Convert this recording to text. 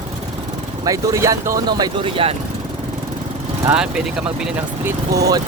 May durian doon, no? May durian. Pwede ka magbili ng street food.